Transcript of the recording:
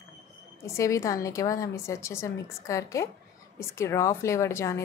इसे भी डालने के बाद हम इसे अच्छे से मिक्स करके इसकी रॉ फ्लेवर जाने।